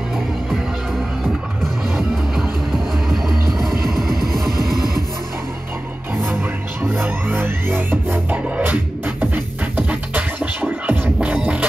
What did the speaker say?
(no speech)